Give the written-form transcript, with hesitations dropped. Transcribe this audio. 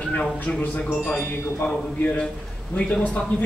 Miał Grzegorz Zengota i jego Paro Wybierę. No i ten ostatni